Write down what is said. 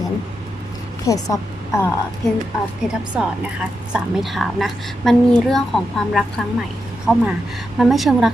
Page of Swords นะคะสามไม้เท้านะ มันมีเรื่องของความรักครั้งใหม่เข้ามา มันไม่เชิงรัก